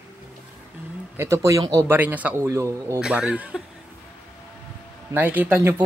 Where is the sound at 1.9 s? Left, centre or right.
Right.